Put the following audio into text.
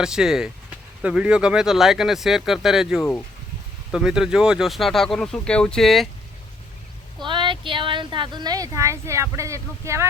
કરશે. તો વિડીયો ગમે તો લાઈક અને શેર કરતા રહેજો. તો મિત્રો, જુઓ, જોશના ઠાકોરનું શું કહેવું છે? કોઈ કહેવાનું થતું નહીં, થાય છે આપણે એટલું કહેવાનું.